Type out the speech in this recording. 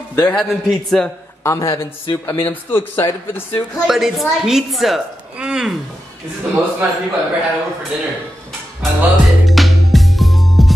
They're having pizza, I'm having soup. I mean, I'm still excited for the soup, but it's pizza. This is the most amount of people I've ever had over for dinner. I love it.